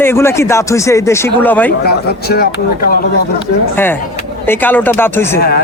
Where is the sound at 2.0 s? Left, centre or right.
Left.